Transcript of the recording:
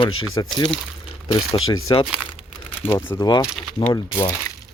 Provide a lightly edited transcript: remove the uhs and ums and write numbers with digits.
067 360 22 02.